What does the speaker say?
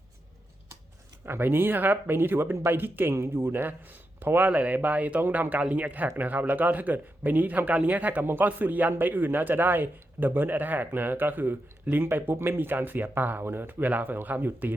ใบนี้นะครับ ใบนี้ถือว่าเป็นใบที่เก่งอยู่นะ เพราะว่าหลาย ๆ ใบต้องทำการ link attack นะครับ แล้วก็ถ้าเกิดใบนี้ทำการ link attack กับมังกรสุริยันใบอื่นนะ จะได้ double attack นะ ก็คือลิงก์ไปปุ๊บไม่มีการเสียเปล่านะ เวลาฝ่ายตรงข้ามหยุดตี